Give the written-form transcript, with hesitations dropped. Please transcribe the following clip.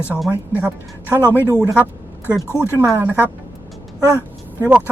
เสาไหมนะครับ ถ้าเราไม่ดูนะครับ เกิดครูดขึ้นมานะครับ อ่ะไหนบอก